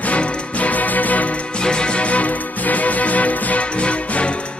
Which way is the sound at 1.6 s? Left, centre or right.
Left.